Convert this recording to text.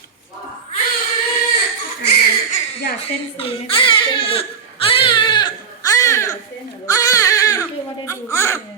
อย่าเส้นซื้อนะเส้นลูก เส้นเหรอลูก ชื่อว่าได้ดู